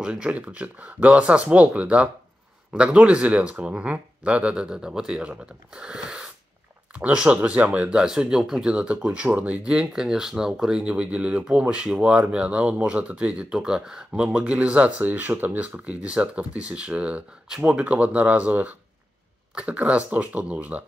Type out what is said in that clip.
Уже ничего не кричит. Голоса смолкли, да? Нагнули Зеленского? Угу. Да, вот и я же об этом. Ну что, друзья мои, да, сегодня у Путина такой черный день, конечно, Украине выделили помощь, его армия, она, он может ответить только мобилизация еще там нескольких десятков тысяч чмобиков одноразовых. Как раз то, что нужно.